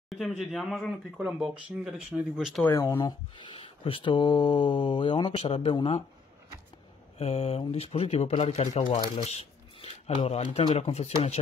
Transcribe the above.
Amici di Amazon, un piccolo unboxing, recensione di questo Eono. Questo Eono che sarebbe un dispositivo per la ricarica wireless. Allora, all'interno della confezione c'è